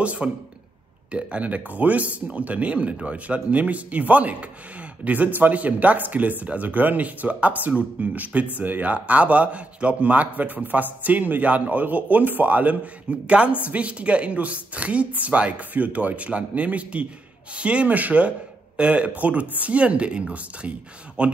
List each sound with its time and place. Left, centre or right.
0.0 s speech: right